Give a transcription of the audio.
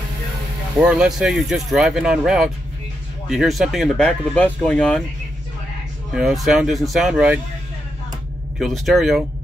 Or let's say you're just driving on route, you hear something in the back of the bus going on, you know, sound doesn't sound right, kill the stereo.